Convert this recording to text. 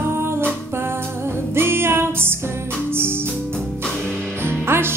All above the outskirts. I